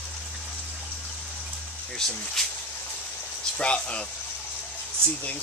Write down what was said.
Here's some sprout seedlings.